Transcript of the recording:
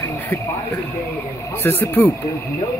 It's just a poop.